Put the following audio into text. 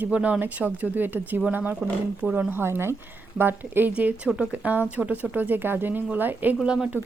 জীবনে অনেক শখ, যদিও এটা জীবন আমার কোনোদিন পূরণ হয় নাই, বাট এই যে ছোট ছোট ছোট যে গার্ডেনিংগুলো, এগুলো আমার।